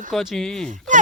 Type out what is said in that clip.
까지.